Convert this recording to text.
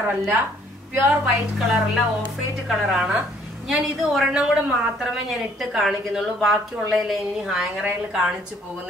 അല്ല, pure white കളറല്ല, of white കളറാണ്. ഞാൻ ഇത് ഒരെണ്ണം കൂടെ മാത്രമേ ഞാൻ ഇട്ട് കാണിക്കുന്നുള്ളൂ. ബാക്കിയുള്ളതിൽ ഇനി ഹാങ്ങറയിൽ കാണിച്ചു പോകുന്നു.